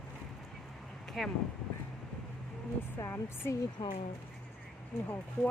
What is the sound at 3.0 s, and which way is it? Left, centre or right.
Speech, left.